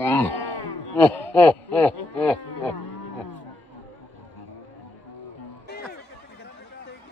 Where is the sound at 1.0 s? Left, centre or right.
Centre.